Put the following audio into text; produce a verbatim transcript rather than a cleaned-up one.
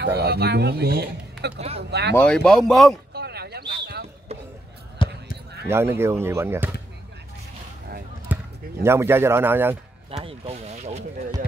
Trời ơi. mười bốn bốn. Nhân nó kêu gì bệnh kìa. Nhân mình chơi cho đội nào Nhân? Đá gì cô kìa, đủ.